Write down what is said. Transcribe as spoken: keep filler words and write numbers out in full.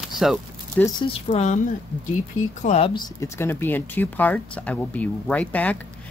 So this is from D P Clubs. It's gonna be in two parts. I will be right back.